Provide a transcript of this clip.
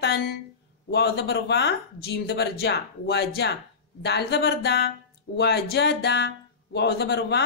वाव ज़बर वा, जीम ज़बर जा, वजा, दाल ज़बर दा, वजदा, वाव ज़बर वा।